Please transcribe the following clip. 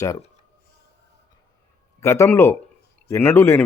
గతంలో ఎన్నడూ లేని.